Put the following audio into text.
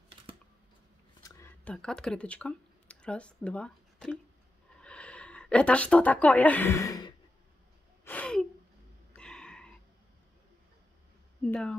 Так, открыточка. Раз, два, три. Это что такое? Да.